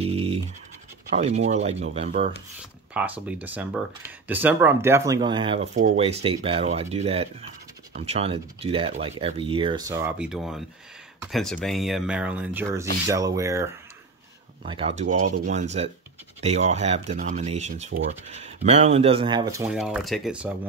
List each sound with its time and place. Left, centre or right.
0.0 s scratch: centre
1.1 s speech: right
2.9 s speech: centre